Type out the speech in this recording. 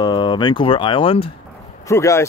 Vancouver Island. Whew, guys,